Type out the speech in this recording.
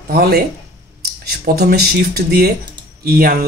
তাহলে প্রথমে শিফট দিয়ে ই।